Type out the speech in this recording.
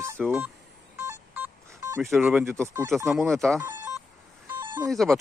Myślę, że będzie to współczesna moneta. No i zobaczymy.